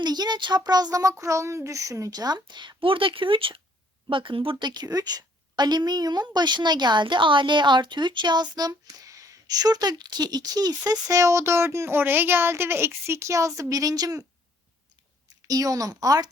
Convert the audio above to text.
Yine çaprazlama kuralını düşüneceğim. Buradaki 3, bakın buradaki 3 alüminyumun başına geldi. Al artı 3 yazdım. Şuradaki 2 ise SO4'ün oraya geldi ve eksi 2 yazdı. Birinci iyonum artı.